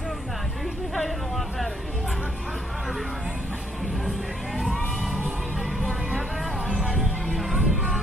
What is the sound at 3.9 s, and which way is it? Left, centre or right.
Speech, centre.